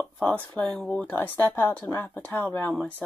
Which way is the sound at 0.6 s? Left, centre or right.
Centre.